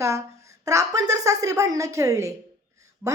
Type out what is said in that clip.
का? तर आपण जर सासरी भांडणं खेळले.